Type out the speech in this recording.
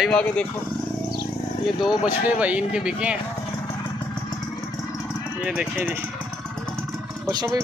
आगे देखो, ये दो बछड़े भाई इनके बिके हैं। ये देखें जी, बछड़ों पे।